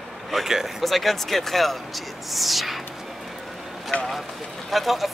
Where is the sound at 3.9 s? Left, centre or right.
Left.